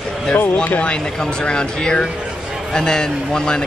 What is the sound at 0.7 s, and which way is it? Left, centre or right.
A man's voice, left.